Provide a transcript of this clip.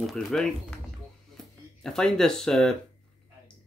Smokers, right? I find this.